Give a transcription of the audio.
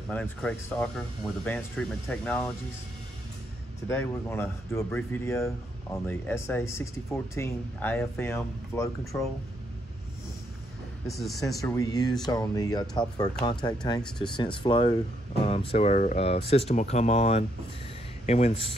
My name is Craig Stalker. I'm with Advanced Treatment Technologies. Today we're going to do a brief video on the SA6014 IFM flow control. This is a sensor we use on the top of our contact tanks to sense flow, so our system will come on. And when